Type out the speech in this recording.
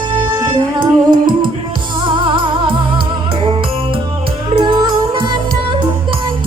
เรา รอนานนักเกิน